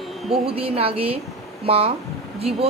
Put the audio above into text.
বহুদিন আগে মা জীবন।